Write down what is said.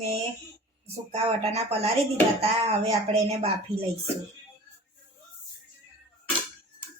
મેં સૂકા વટાણા પલાળી દીધા હતા. હવે આપણે એને બાફી લઈશું.